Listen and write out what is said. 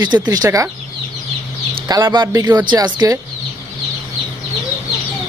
33 টাকা। Colour bird বিক্রি হচ্ছে আজকে।